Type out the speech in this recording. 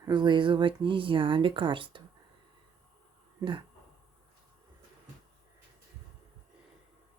Злизувати нельзя, лекарство. Да.